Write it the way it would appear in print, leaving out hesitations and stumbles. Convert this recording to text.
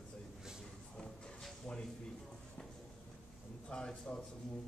Say 20 feet. When the tide starts to move.